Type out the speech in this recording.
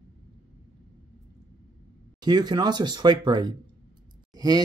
You can also swipe right.